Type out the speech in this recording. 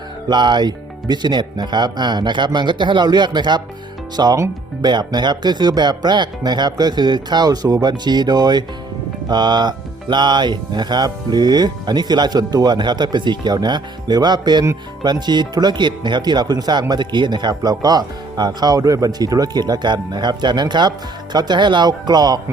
Line Business นะครับนะครับ มันก็จะให้เราเลือกนะครับ 2 แบบนะครับ ก็คือแบบแรกนะครับ ก็คือเข้าสู่บัญชีโดย ไลน์นะครับ หรืออันนี้คือไลน์ส่วนตัวนะครับ ถ้าเป็นสีเขียวนะ หรือว่าเป็นบัญชีธุรกิจนะครับที่เราเพิ่งสร้างเมื่อกี้นะครับ เราก็เข้าด้วยบัญชีธุรกิจแล้วกันนะครับ จากนั้นครับเขาจะให้เรากรอก